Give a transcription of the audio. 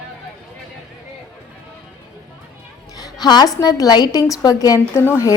ಹಾಸನದ ಲೈಟಿಂಗ್ಸ್ ಬಗ್ಗೆ ಅಂತೂ.